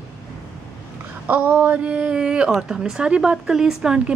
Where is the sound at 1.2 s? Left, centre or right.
Right.